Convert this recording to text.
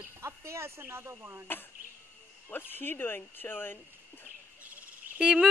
Up there is another one. What's he doing? Chilling. He moved.